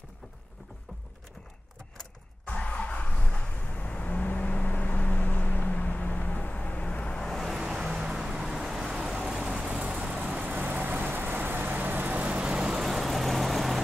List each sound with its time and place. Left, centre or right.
2.4 s vehicle: left
7.2 s vehicle: centre
7.4 s vehicle: centre
9.4 s vehicle: right
12.4 s vehicle: centre
12.8 s vehicle: centre